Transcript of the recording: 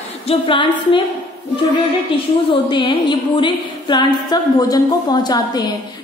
जो प्लांट्स में छोटे छोटे टिश्यूज होते हैं ये पूरे प्लांट्स तक भोजन को पहुंचाते हैं।